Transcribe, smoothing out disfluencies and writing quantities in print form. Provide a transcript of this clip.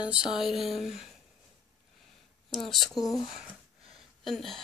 Inside him. That's cool. And.